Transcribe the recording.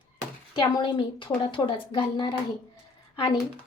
त्यामुळे मी थोडा थोडाच घालणार आहे. आणि